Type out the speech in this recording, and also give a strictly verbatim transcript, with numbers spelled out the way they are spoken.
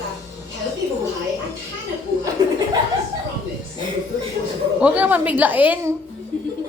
Healthy buhay at hanap buhay. As promised. Huwag naman biglain.